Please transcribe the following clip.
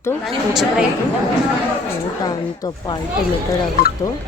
Lunch break. ಊಟ ಅಂತೂ ಅಲ್ಟಿಮೇಟೆಡ್ ಆಗಿತ್ತು.